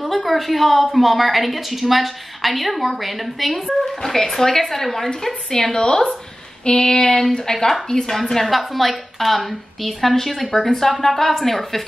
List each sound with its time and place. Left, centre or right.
0.0 s a woman's voice: centre
5.5 s a sound: left
7.9 s speech: centre
8.5 s a woman's voice: centre